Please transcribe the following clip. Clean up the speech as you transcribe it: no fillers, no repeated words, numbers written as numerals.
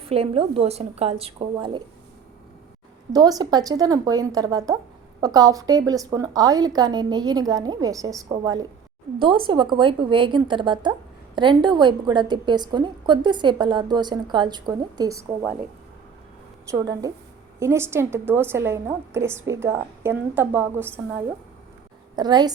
ఫ్లేమ్లో దోశను కాల్చుకోవాలి. దోశ పచ్చిదనం పోయిన తర్వాత ఒక half table spoon oil కానీ నెయ్యిని కానీ వేసేసుకోవాలి. దోశ ఒకవైపు వేగిన తర్వాత రెండో వైపు కూడా తిప్పేసుకొని కొద్దిసేపు అలా దోశను కాల్చుకొని తీసుకోవాలి. చూడండి, ఇన్స్టెంట్ దోశలైనా క్రిస్పీగా ఎంత బాగొస్తున్నాయో. రైస్.